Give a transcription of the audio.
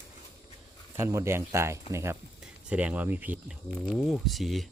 ขั้นมดแดงตายนะครับ แสดงว่ามีพิษโอ้โหสี